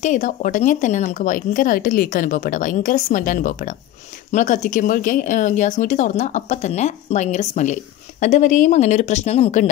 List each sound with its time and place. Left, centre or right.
0.0 s speech: left